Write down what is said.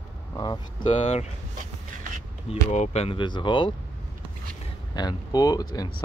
After you open this hole and put inside.